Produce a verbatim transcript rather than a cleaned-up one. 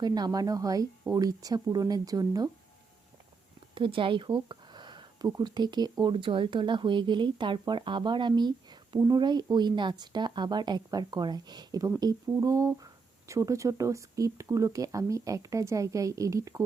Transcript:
নামানো হয় ওর ইচ্ছা পূরণের জন্য। তো যাই হোক, পুকুর থেকে ওর জল তোলা হয়ে গেলেই তারপর আবার আমি পুনরায় ওই নাচটা আবার একবার করাই এবং এই পুরো ছোট ছোট স্ক্রিপ্টগুলোকে আমি একটা জায়গায় এডিট।